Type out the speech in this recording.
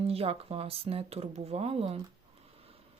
Ніяк вас не турбувало.